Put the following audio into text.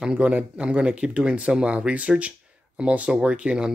I'm gonna keep doing some research. I'm also working on